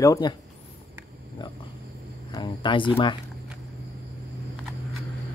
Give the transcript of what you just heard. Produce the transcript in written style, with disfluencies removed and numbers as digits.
Đốt nha. Đó. Hàng Tajima.